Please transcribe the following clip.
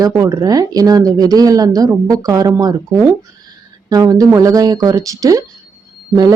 போடுறேன். ஏன்னா அந்த விதையெல்லாம் தான் ரொம்ப காரமாக இருக்கும். நான் வந்து மிளகாயை குறைச்சிட்டு.